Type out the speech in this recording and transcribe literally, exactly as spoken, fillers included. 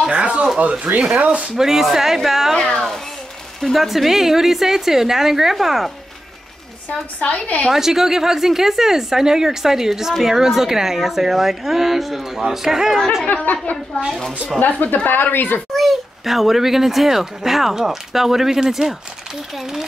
Castle? Oh, the dream house? What do you say, Belle? Not to me. Who do you say it to? Nana and Grandpa. It's so exciting. Why don't you go give hugs and kisses? I know you're excited. You're just being, everyone's looking at you, so you're like, oh, go ahead. That's what the batteries are. Belle, what are we gonna do? Belle, Belle, what are we gonna do?